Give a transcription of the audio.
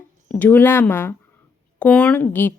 ઝૂલામાં કોણ ગીત?